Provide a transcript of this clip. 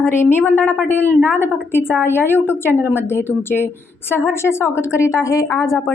हरी. मी वंदना पाटील, नाद भक्तीचा या यूट्यूब चॅनलमध्ये तुमचे सहर्ष स्वागत करीत आहे. आज आपण